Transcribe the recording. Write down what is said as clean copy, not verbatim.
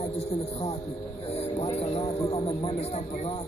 Dus snel het gaat niet. Praat karaat, nu allemaal mannen staan paraat.